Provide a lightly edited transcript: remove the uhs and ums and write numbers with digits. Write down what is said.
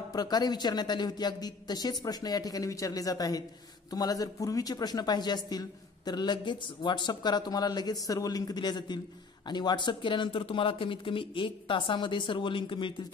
प्रकारे विचारण्यात आली होती अगदी तसेच प्रश्न या ठिकाणी विचारले जात आहेत. तुम्हाला जर पूर्वीचे प्रश्न पाहिजे असतील तर लगेच व्हॉट्सअप करा, तुम्हाला लगेच सर्व लिंक दिल्या जातील आणि व्हॉट्सअप केल्यानंतर तुम्हाला कमीत कमी 1 तासामध्ये सर्व लिंक मिळतील.